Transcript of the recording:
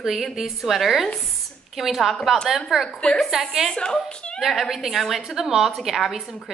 These sweaters, can we talk about them for a quick second? So cute. They're everything. I went to the mall to get Abby some